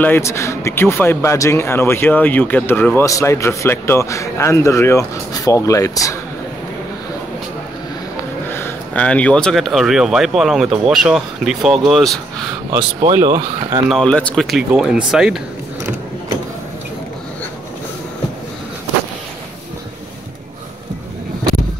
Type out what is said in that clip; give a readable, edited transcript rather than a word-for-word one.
Lights, the Q5 badging, and over here you get the reverse light reflector and the rear fog lights. And you also get a rear wiper along with a washer, defoggers, a spoiler. And now let's quickly go inside.